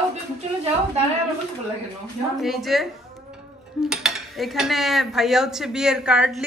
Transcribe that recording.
চলে যাও, দাঁড়ায় আবার বসে পড়লা কেন? এই যে এখানে ভাইয়া হচ্ছে বিয়ের কার্ড।